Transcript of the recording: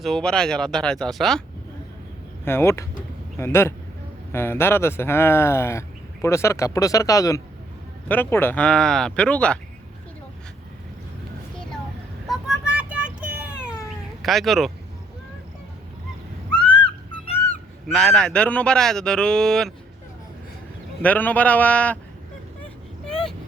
उभा राहायला धरायचा असा. हां, उठ. हां, धर. हां, धरा तसं. हां, पुढं सरका, पुढं सरका, अजून फरक पुढं. हां, फिरू का? काय करू? नाही नाही, धरून उभा राहायचं, धरून धरून उभा राहावा.